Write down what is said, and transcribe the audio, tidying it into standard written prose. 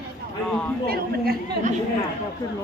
ไม่รู้เหมือนกัน ก็ขึ้น